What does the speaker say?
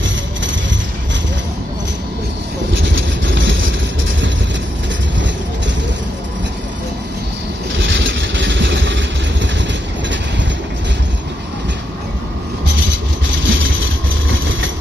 (no speech)